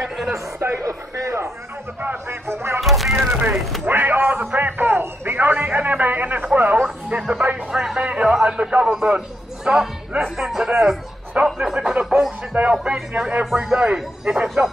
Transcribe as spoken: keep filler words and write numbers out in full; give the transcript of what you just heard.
In a state of fear. We are not the bad people, we are not the enemy. We are the people. The only enemy in this world is the mainstream media and the government. Stop listening to them. Stop listening to the bullshit they are feeding you every day. It is nothing.